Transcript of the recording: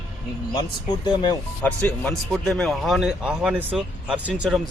మనస్ఫూర్తిగా మేము ఆహ్వానిస్తూ హర్షించడం.